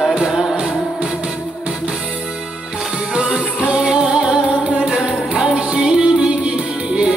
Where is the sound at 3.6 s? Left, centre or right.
Right.